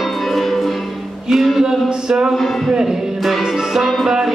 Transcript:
You look so pretty next to somebody.